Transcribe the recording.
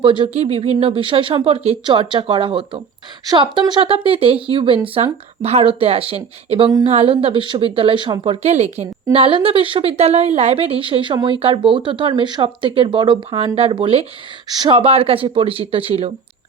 উপযোগী বিভিন্ন বিষয় সম্পর্কে চর্চা করা হতো। সপ্তম শতাব্দীতে হিউয়েনসাং ভারতে আসেন এবং নালন্দা বিশ্ববিদ্যালয় সম্পর্কে লেখেন। নালন্দা বিশ্ববিদ্যালয় লাইব্রেরি সেই সময়কার বৌদ্ধ ধর্মের সবথেকে বড় ভাণ্ডার বলে সবার কাছে পরিচিত ছিল।